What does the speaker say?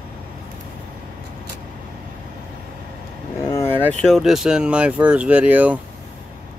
Alright, I showed this in my first video.